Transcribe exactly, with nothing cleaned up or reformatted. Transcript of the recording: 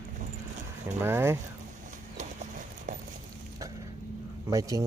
เห็นไหม ใบจริง